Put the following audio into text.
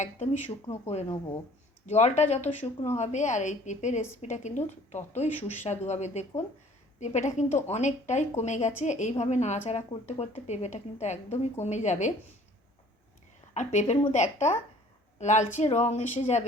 একদমই শুকনো করে নেবো। জলটা যত শুকনো হবে আর এই পেঁপে রেসিপিটা কিন্তু ততই সুস্বাদু হবে। দেখুন পেঁপেটা কিন্তু অনেকটাই কমে গেছে। এইভাবে নাড়াচাড়া করতে করতে পেঁপেটা কিন্তু একদমই কমে যাবে আর পেঁপের মধ্যে একটা লালচে রং এসে যাবে।